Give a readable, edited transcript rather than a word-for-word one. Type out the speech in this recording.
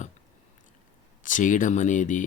చేయడం అనేది.